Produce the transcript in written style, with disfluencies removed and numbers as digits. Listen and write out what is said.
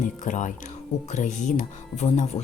Край, Україна, вона в